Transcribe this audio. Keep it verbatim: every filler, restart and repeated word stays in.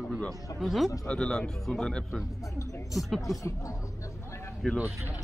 Rüber. Mhm. Ins alte Land, zu unseren Äpfeln. Geh los.